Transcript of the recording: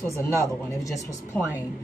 Was another one. It just was plain.